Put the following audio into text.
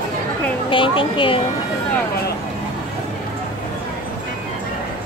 Okay, thank you.